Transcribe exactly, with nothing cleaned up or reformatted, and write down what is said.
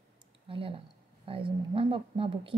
Olha lá, faz uma, uma, uma boquinha.